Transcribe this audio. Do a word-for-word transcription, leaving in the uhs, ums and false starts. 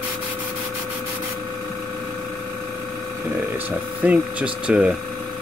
Okay, so I think just to